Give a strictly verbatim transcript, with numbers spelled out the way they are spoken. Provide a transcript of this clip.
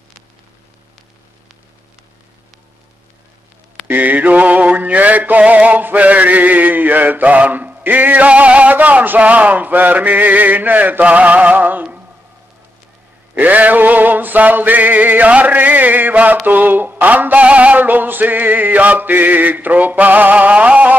Iruñeko ferietan, iragan San Ferminetan, Ehun zaldi arribatu Andaluziatik tropa.